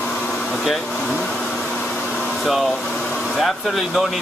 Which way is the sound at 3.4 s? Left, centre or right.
Centre.